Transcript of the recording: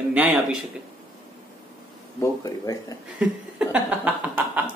ન્યાય આપી શકે? બહુ કરી ભાઈ.